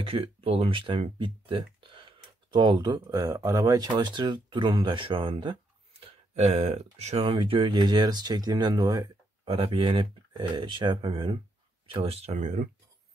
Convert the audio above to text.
Akü dolum işlemi bitti. Doldu. Arabayı çalıştırır durumda şu anda. Şu an videoyu gece yarısı çektiğimden dolayı arabayı yine şey yapamıyorum. Çalıştıramıyorum.